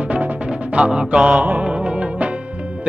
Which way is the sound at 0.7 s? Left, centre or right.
Centre.